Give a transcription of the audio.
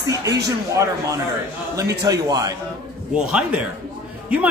The Asian water monitor. Let me tell you why. Well, hi there. You might